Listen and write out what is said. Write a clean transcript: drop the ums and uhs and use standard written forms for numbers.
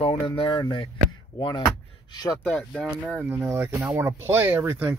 Phone in there and they want to shut that down there, and then they're like, and I want to play everything.